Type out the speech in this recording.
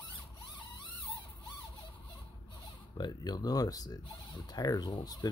But you'll notice that the tires won't spin.